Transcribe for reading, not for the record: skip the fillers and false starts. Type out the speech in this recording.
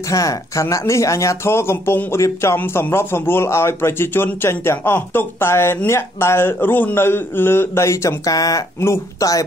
ថា ខណៈនេះអាជ្ញាធរកំពុងរៀបចំសម្របសម្រួលឲ្យប្រជាជនចេញទាំងអស់ ទុកតែអ្នកដែលរស់នៅលើដីចម្ការនោះតែ។